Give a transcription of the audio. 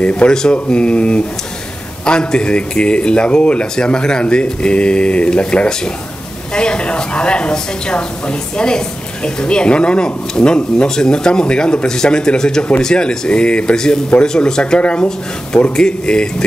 Por eso, antes de que la bola sea más grande, la aclaración. Está bien, pero a ver, los hechos policiales estuvieron. No estamos negando precisamente los hechos policiales, por eso los aclaramos, porque